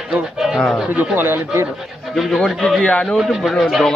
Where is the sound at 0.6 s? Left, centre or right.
Centre.